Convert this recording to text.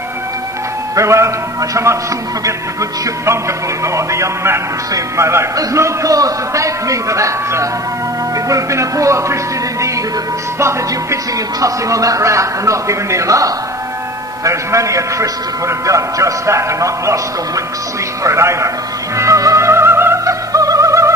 Farewell. I shall not soon forget the good ship Bountiful, nor the young man who saved my life. There's no cause to thank me for that, sir. It would have been a poor Christian indeed who'd have spotted you pitching and tossing on that raft and not given the alarm. There's many a Christian would have done just that and not lost a wink's sleep for it either.